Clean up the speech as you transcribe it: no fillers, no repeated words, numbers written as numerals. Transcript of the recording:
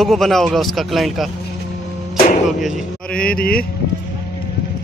लोगो बना होगा उसका क्लाइंट का। ठीक हो गया जी। और ये।